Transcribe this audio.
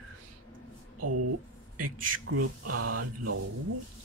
OH group are low.